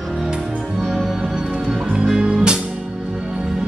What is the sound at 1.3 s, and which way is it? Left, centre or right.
Music, centre.